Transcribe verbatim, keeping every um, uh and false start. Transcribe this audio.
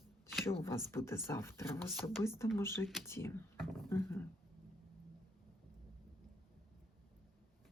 Що у вас буде завтра в особистому житті? Угу.